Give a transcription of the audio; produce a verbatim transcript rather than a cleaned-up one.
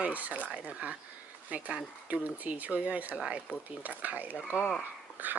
สลายนะคะ ในการจุลินทรีย์ช่วยย่อยสลายโปรตีนจากไข่แล้วก็ไข่